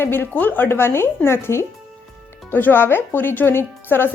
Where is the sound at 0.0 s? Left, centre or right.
Left.